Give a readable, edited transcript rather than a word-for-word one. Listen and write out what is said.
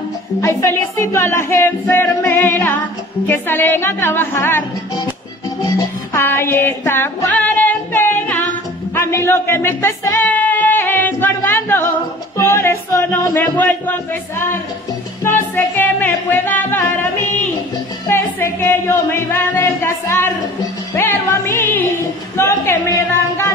Ay, felicito a las enfermeras que salen a trabajar. Ay, esta cuarentena, a mí lo que me está engordando, por eso no me he vuelto a pesar. No sé qué me pueda dar a mí, pensé que yo me iba a adelgazar, pero a mí lo que me dan ganas.